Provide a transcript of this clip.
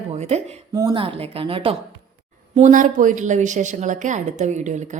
പോയത് മൂന്നാറിലേക്കാണ് കേട്ടോ. മൂന്നാർ പോയിട്ടുള്ള വിശേഷങ്ങളൊക്കെ അടുത്ത വീഡിയോയിൽ കാണാം.